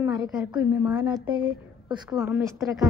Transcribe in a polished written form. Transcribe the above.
हमारे घर कोई मेहमान आता है, उसको हम इस तरह का।